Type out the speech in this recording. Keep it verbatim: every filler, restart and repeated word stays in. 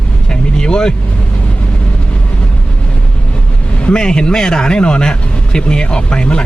ใช้ไม่ดีเว้ย แม่เห็นแม่ด่าแน่นอนนะ คลิปนี้ออกไปเมื่อไหร่